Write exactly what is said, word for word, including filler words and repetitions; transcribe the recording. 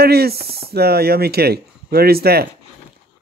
Where is the yummy cake? Where is that?